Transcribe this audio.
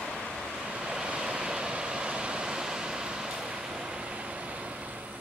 (no speech)